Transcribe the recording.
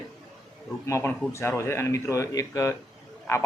રૂપમાં પણ ખૂબ સારો છે. અને મિત્રો, એક આ.